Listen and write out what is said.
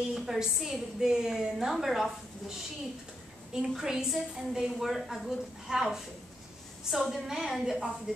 Perceived the number of the sheep increased and they were a good health. So demand of the